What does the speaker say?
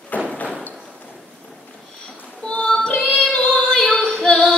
Попри мою.